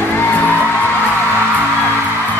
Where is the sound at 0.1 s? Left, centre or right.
Left.